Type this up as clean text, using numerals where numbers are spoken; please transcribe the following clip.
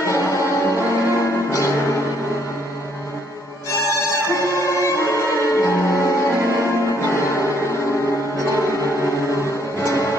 (no speech)